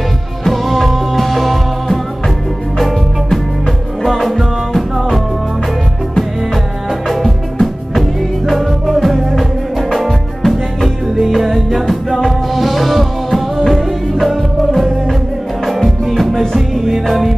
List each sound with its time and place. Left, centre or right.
0.5 s music: centre
4.0 s music: centre
7.1 s music: centre
12.1 s music: centre
12.5 s music: centre